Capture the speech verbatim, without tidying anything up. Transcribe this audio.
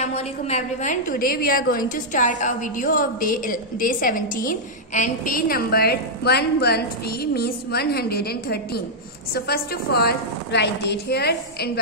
Assalamualaikum everyone. Today we are going to start our video of day day seventeen and page number one one three means one hundred thirteen. So first of all, write date here and